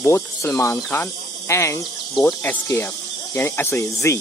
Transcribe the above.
Both Salman Khan and both SKF, यानी sorry Z।